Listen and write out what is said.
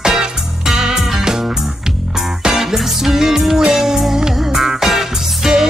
Now swimwear.